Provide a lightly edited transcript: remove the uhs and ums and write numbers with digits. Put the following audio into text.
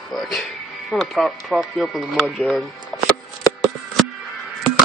Fuck. I'm gonna prop you up on the mud jug.